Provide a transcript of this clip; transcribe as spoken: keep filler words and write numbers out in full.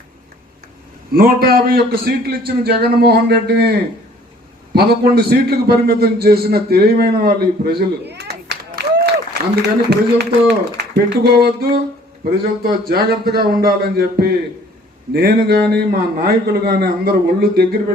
నూట యాభై ఒక్క సీట్లు ఇచ్చిన జగన్మోహన్ రెడ్డిని పదకొండు సీట్లకు పరిమితం చేసిన తెలివైన వాళ్ళు ఈ ప్రజలు. అందుకని ప్రజలతో పెట్టుకోవద్దు, ప్రజలతో జాగ్రత్తగా ఉండాలని చెప్పి నేను కానీ మా నాయకులు కానీ అందరూ ఒళ్ళు దగ్గర.